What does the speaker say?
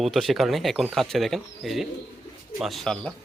কবুতর সে কারণে এখন খাচ্ছে দেখেন, এই যে মাশাআল্লাহ।